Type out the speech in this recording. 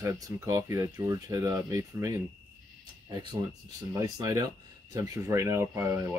Had some coffee that George had made for me, and excellent. It's just a nice night out. Temperatures right now are probably only, what,